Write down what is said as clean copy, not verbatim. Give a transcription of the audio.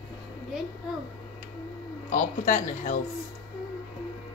You did? Oh. I'll put that in health.